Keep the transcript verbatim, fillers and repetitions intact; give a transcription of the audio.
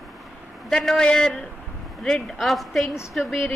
The knower rid of things to be.